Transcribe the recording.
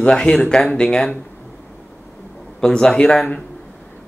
Dizahirkan dengan penzahiran.